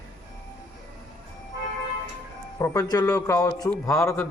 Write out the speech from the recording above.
ప్రపంచంలో కావచ్చు, భారత.